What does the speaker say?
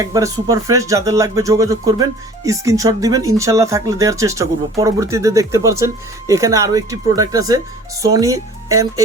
একবারে super fresh, যাদের লাগবে যোগাযোগ করবেন, স্ক্রিনশট দিবেন, ইনশাল্লাহ থাকলে দেওয়ার চেষ্টা করব। পরবর্তীতে দেখতে পাচ্ছেন এখানে আরও একটি প্রোডাক্ট আছে, সনি M।